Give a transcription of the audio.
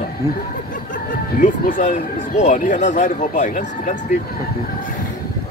Die Luft muss an das Rohr, nicht an der Seite vorbei. Ganz, ganz dicht. Okay.